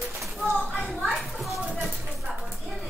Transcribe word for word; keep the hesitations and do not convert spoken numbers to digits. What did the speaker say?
Well, I liked all the vegetables that were in